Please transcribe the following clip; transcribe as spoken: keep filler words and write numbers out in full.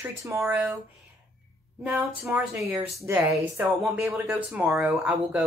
Tomorrow. No, tomorrow's New Year's Day, so I won't be able to go tomorrow. I will go.